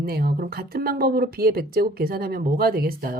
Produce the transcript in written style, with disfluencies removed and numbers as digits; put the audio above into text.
있네요. 그럼 같은 방법으로 b의 100제곱 계산하면 뭐가 되겠어요?